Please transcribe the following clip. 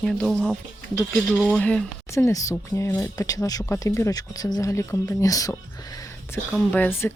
Довга до підлоги. Це не сукня. Я почала шукати бірочку, це взагалі комбінезон. Це комбезик.